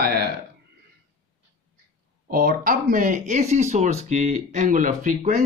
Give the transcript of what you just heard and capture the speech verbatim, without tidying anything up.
और अब मैं एसी सोर्स की एंगुलर फ्रीक्वेंसी।